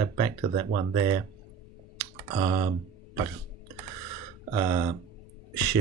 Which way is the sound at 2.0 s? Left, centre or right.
Centre.